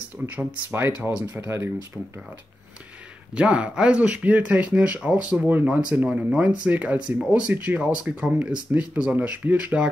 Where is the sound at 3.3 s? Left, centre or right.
Centre.